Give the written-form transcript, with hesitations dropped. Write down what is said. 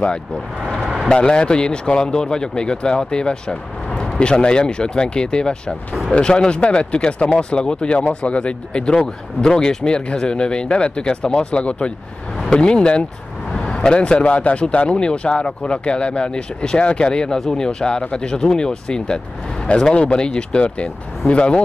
Vágyból. Bár lehet, hogy én is kalandor vagyok még 56 évesen, és a nejem is 52 évesen. Sajnos bevettük ezt a maszlagot, ugye a maszlag az egy drog és mérgező növény, bevettük ezt a maszlagot, hogy mindent a rendszerváltás után uniós árakra kell emelni, és el kell érni az uniós árakat és az uniós szintet. Ez valóban így is történt. Mivel volt